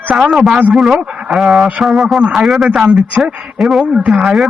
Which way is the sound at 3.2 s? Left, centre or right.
Right.